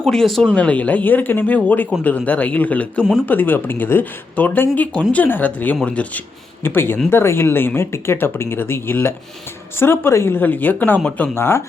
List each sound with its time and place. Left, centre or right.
0.0 s speech: centre
0.5 s speech: left
6.6 s speech: left
10.4 s speech: left
11.3 s speech: left